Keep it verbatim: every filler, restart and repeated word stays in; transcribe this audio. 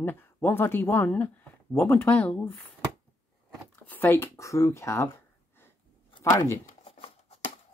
one forty-one, one one twelve. Fake crew cab. Fire engine.